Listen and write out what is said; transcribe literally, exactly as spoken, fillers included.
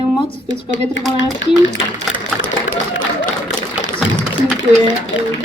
Moc w Piotrkowie Trybunalskim. Dziękuję.